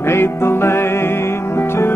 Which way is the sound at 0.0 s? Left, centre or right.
Left.